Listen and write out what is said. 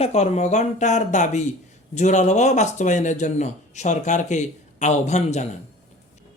কর্মঘণ্টার দাবি জোরালোভাবে বাস্তবায়নের জন্য সরকারকে আহ্বান জানান।